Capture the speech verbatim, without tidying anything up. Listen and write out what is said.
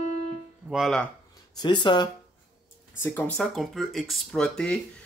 Voilà, c'est ça. C'est comme ça qu'on peut exploiter.